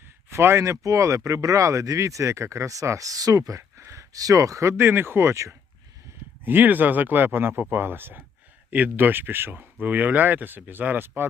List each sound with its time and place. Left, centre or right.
0.3 s speech: right
3.8 s a sound: right
4.1 s speech: right
4.8 s speech: right
6.4 s speech: right